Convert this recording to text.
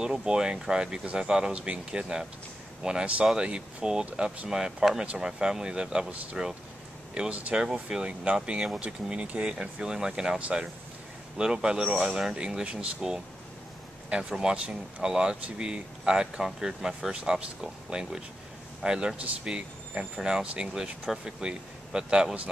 Little boy and cried because I thought I was being kidnapped. When I saw that he pulled up to my apartment where my family lived, I was thrilled. It was a terrible feeling, not being able to communicate and feeling like an outsider. Little by little, I learned English in school, and from watching a lot of TV, I had conquered my first obstacle, language. I learned to speak and pronounce English perfectly, but that was